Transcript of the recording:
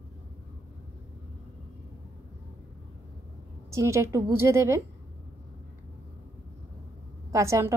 চিনিটা একটু বুঝে দেবেন, কাঁচা আমটা।